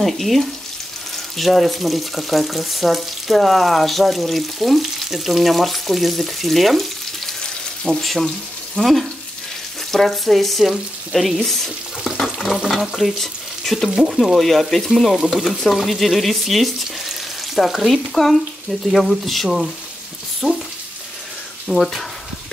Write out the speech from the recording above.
И жарю, смотрите, какая красота. Жарю рыбку. Это у меня морской язык филе. В общем, в процессе рис надо накрыть. Что-то бухнула я опять много. Будем целую неделю рис есть. Так, рыбка. Это я вытащила суп. Вот.